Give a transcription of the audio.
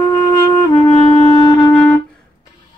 (no speech)